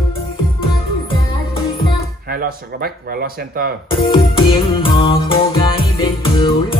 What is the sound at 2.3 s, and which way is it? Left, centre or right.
Speech, right.